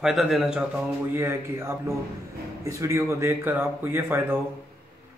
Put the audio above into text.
फ़ायदा देना चाहता हूँ वो ये है कि आप लोग इस वीडियो को देखकर आपको ये फ़ायदा हो।